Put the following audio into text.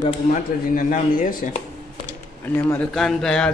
બાપુ માતાજીના નામ લે છે અને અમારે કાનભાઈ આ.